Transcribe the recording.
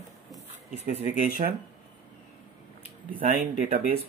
Specification, design database.